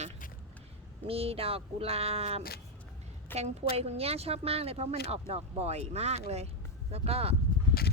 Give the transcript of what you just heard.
มีดอกกุหลาบ แพงพวยคุณย่าชอบมากเลยเพราะมันออกดอกบ่อยมากเลย แล้วก็